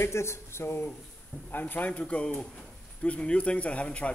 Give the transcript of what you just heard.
So I'm trying to go do some new things that I haven't tried.